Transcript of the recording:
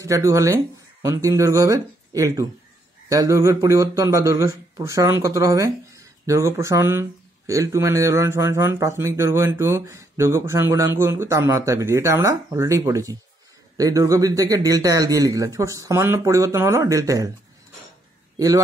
Theta 2 হলে অন্তিম দৈর্ঘ্য হবে L2। তাহলে দৈর্ঘ্যের পরিবর্তন বা দৈর্ঘ্য প্রসারণ কতটা হবে? দৈর্ঘ্য প্রসারণ L2 minus L1 সমান সমান প্রাথমিক দৈর্ঘ্য ইন্টু দৈর্ঘ্য প্রসারণ গুণাঙ্ক ইন্টু তাপমাত্রা বৃদ্ধি। এটা আমরা অলরেডি পড়েছি। তো এই দৈর্ঘ্য বৃদ্ধিকে ডেল্টা এল দিয়ে লিখলাম, ছোট সামান্য পরিবর্তন হলো ডেল্টা এল। এল।